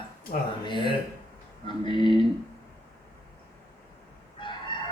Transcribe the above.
아멘. 아멘.